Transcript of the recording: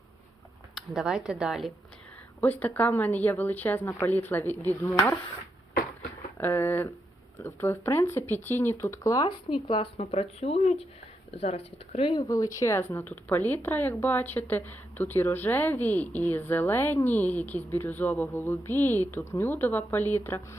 Давайте далі. Ось така в мене є величезна палітра від Morphe. В принципі, тіні тут класні, класно працюють. Зараз відкрию. Величезна тут палітра, як бачите. Тут і рожеві, і зелені, і якісь бірюзово-голубі, і тут нюдова палітра.